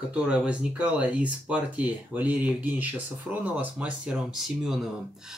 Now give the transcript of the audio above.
Которая возникала из партии Валерия Евгеньевича Сафронова с мастером Семеновым.